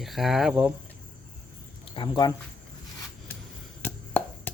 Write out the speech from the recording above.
ครับผม ตำก่อน